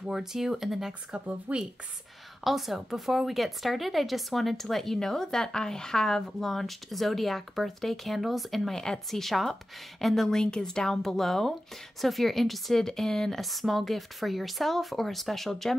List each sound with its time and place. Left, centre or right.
0.1 s speech: centre
1.5 s speech: right
2.4 s speech: centre